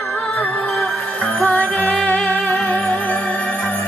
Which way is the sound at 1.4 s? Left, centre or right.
Left.